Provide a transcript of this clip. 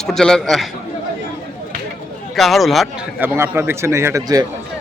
জেলার কাহারোল হাট এবং আপনারা দেখছেন এই হাটের যে